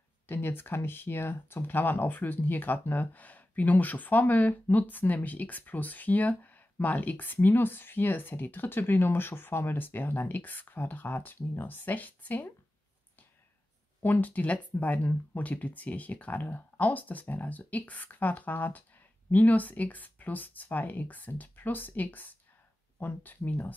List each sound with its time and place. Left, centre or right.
0.3 s speech: left
14.0 s speech: left